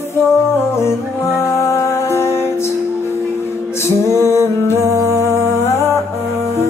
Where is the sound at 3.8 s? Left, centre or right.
Left.